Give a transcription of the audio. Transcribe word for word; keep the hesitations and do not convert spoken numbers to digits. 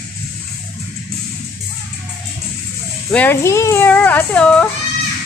We're here, ate oh.